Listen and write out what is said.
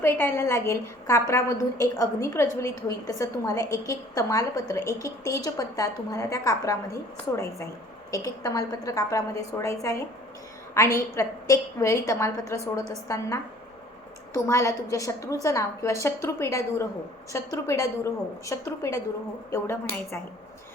पेटायला लागेल, कापरामधून एक अग्नी प्रज्वलित होईल, तसं तुम्हाला एक एक तमालपत्र, एक एक तेजपत्ता तुम्हाला त्या कापरामध्ये सोडायचा आहे. एक एक तमालपत्र कापरामध्ये सोडायचं आहे आणि प्रत्येक वेळी तमालपत्र सोडत असताना तुम्हाला तुमच्या शत्रूचं नाव किंवा शत्रुपीडा दूर हो, शत्रुपीडा दूर हो, शत्रुपीडा दूर हो एवढं म्हणायचं आहे.